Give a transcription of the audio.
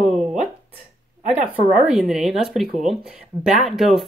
What? I got Ferrari in the name. That's pretty cool. BatGo